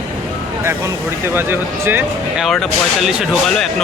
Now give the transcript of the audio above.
এখন ঘড়িতে বাজে হচ্ছে 11:45-এ ঢোকালো 1।